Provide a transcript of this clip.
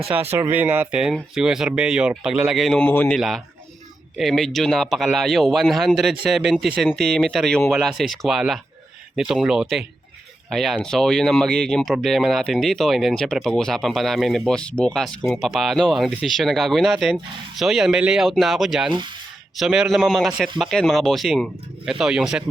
Sa survey natin, siguro yung surveyor, paglalagay ng muhon nila, eh medyo napakalayo. 170 cm yung wala sa eskwala nitong lote. Ayan, so yun ang magiging problema natin dito. And then syempre pag-uusapan pa namin ni boss bukas kung paano ang desisyon na gagawin natin. So yan, may layout na ako dyan. So meron namang mga setback yan, mga bossing. Ito, yung setback.